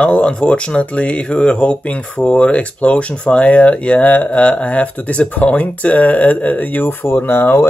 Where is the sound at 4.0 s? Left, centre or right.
Left.